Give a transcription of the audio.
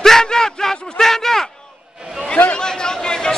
Stand up, Joshua, stand up!